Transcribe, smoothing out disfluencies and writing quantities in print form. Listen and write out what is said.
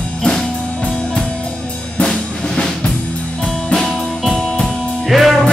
Yeah.